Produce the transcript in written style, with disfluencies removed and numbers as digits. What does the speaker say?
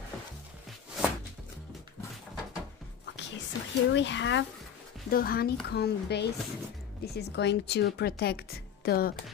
Okay, so here we have the honeycomb base. This is going to protect the